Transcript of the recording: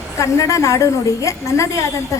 ಕನ್ನಡ ನಾಡು ನುಡಿಗೆ ನನ್ನದೇ ಆದಂತಹ.